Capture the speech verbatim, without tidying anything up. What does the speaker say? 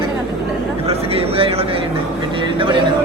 ഇപ്രാവശ്യം ഗെയിം കാര്യങ്ങളൊക്കെ എങ്ങനെയുണ്ട്? എട്ട് ഏഴിന്റെ പണിയാണ്.